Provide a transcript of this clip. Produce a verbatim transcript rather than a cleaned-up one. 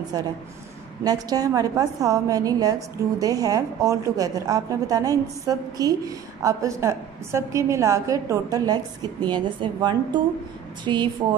Answer है। Next है हमारे पास, how many legs do they have all together. आपने बताना इन सब की आपस सब की मिला के टोटल लेग्स कितनी है। जैसे one two three four.